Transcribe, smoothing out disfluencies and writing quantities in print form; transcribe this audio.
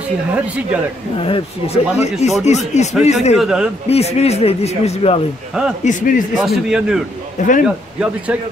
Hepsi gerek. Ha, hepsi. Bana ki sordunuz, teşekkür İsminiz neydi? ederim. Bir isminiz neydi? İsminizi bir alayım. Ha? İsminiz. Kasım Yeniyor. Efendim? Ya bir çek.